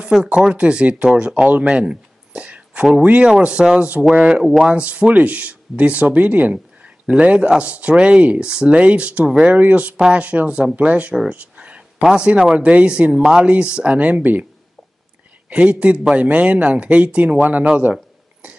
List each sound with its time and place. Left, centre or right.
0.2 s speech: centre
11.1 s a sound: centre
12.1 s speech: centre
13.9 s speech: right
15.5 s speech: centre